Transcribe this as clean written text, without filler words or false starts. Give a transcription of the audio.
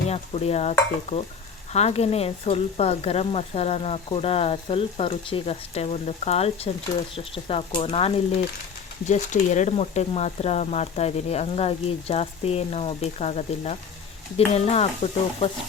ಪುಡಿ ಹಾಕಬೇಕು. ಹಾಗೆಯೇ ಸ್ವಲ್ಪ ಗರಂ ಮಸಾಲಾನ ಕೂಡ ಸ್ವಲ್ಪ ರುಚಿಗಷ್ಟೇ, ಒಂದು ಕಾಲು ಚಮಚದಷ್ಟಷ್ಟೇ ಸಾಕು. ನಾನಿಲ್ಲಿ ಜಸ್ಟ್ 2 ಮೊಟ್ಟೆಗೆ ಮಾತ್ರ ಮಾಡ್ತಾಯಿದ್ದೀನಿ, ಹಂಗಾಗಿ ಜಾಸ್ತಿ ಏನು ಬೇಕಾಗೋದಿಲ್ಲ. ಇದನ್ನೆಲ್ಲ ಹಾಕ್ಬಿಟ್ಟು ಫಸ್ಟ್.